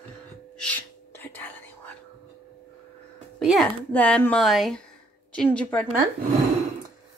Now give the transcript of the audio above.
Shh, don't tell anyone. But yeah, they're my gingerbread men.